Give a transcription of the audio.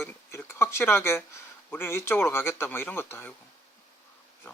이렇게 확실하게 우리는 이쪽으로 가겠다 뭐 이런 것도 아니고, 그죠?